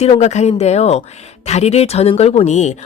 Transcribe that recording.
어디론가 가는데요. 다리를 저는 걸 보니